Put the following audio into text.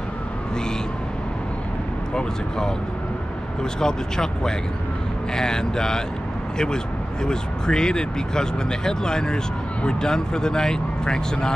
The, what was it called? It was called the Chuckwagon, and it was created because when the headliners were done for the night, Frank Sinatra.